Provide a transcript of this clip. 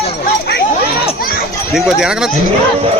దీనికి కొద్దిగా వెనక.